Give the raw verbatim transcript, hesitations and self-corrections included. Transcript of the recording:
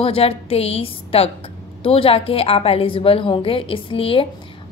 हज़ार तेईस तक, तो जाके आप एलिजिबल होंगे। इसलिए।